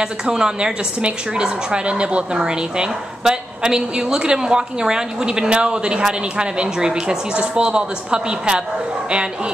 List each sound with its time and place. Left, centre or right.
0.0 s a woman's voice: centre